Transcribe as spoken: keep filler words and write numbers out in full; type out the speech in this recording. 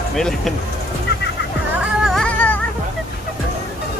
ไม่เล่น